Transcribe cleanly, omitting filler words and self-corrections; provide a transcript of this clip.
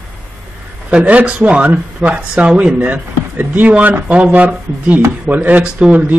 فال X 1 راح تساوي لنا D 1 over D، وال X 2 D.